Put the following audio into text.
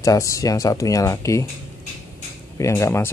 cas yang satunya lagi, tapi ya nggak masalah.